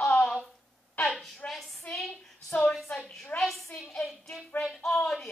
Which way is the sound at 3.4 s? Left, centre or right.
Centre.